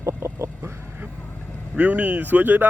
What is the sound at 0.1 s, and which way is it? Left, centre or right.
Chicken, right.